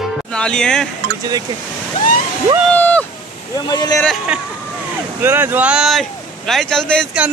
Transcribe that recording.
नहा लिए हैं, नीचे देखिए ये मजे ले रहे हैं सूरज भाई। गाइस चलते हैं इसके अंदर।